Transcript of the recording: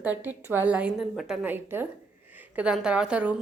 30, 12 అయిందనమాట నైట్. ఇక దాని తర్వాత రూమ్.